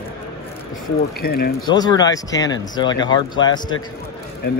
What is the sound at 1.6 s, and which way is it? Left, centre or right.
Speech, centre.